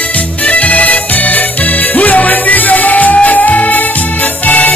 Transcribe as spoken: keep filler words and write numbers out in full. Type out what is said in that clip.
Una vueltita más.